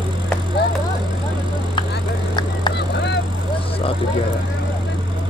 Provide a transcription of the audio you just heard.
7-11।